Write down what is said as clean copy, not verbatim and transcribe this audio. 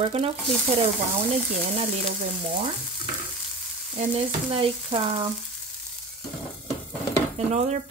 We're gonna flip it around again a little bit more. And it's like another